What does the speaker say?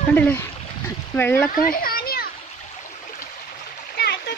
കണ്ടില്ലേ വെള്ളമൊക്കെ.